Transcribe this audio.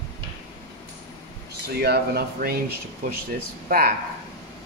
So you have enough range to push this back.